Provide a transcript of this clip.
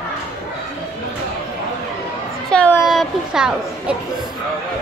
So, peace out. It's.